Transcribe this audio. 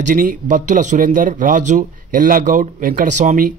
Rajani, Battula Surender, Raju, Ellagoud, Venkataswamy,